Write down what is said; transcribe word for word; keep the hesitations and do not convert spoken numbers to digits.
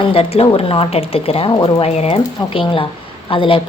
அந்த இடத்துல ஒரு நாட் எடுத்துக்கிறேன், ஒரு ஒயரை, ஓகேங்களா? அதில்.